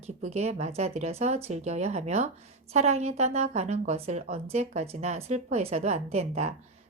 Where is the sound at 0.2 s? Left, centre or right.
Right.